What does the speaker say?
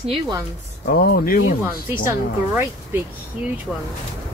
New ones. Oh, new ones. He's done great big, huge ones.